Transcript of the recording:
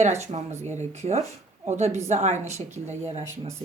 Yer açmamız gerekiyor. O da bize aynı şekilde yer açması.